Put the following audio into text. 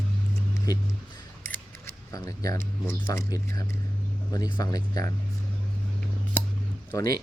ผิด ฝั่งเหล็กจานหมุนฝั่งผิดครับ วันนี้ฝั่งเหล็กจาน ตัวนี้